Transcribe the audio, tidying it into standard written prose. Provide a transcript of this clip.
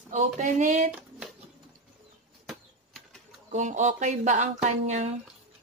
Open it. Kung okay ba ang kanyang